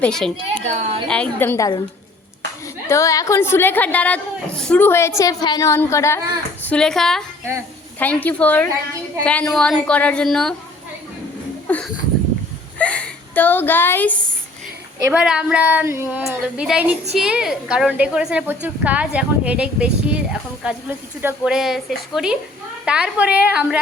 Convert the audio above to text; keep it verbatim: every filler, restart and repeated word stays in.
Patient, একদম দারুণ। তো এখন সুলেখার দ্বারা শুরু হয়েছে ফ্যান অন করা। Sulekha, thank you for fan on করার জন্য। তো গাইস, এবার আমরা উম, বিদায় নিচ্ছি, কারণ ডেকোরেশনে প্রচুর কাজ, এখন হেডেক বেশি। এখন কাজগুলো কিছুটা করে শেষ করি, তারপরে আমরা।